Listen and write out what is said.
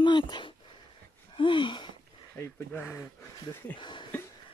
Mat. Ay, pa dyan.